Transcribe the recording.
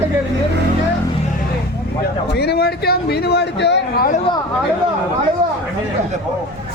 മീന് മേടിച്ചോ, മീന് മേടിച്ചോ. അളുവ അളുവ അളുവ.